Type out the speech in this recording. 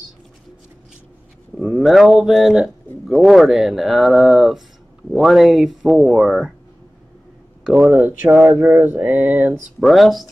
Melvin Gordon out of 184. Going to the Chargers and Breast.